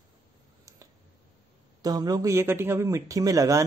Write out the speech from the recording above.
तो हम लोगों को ये कटिंग अभी मिट्टी में लगाना।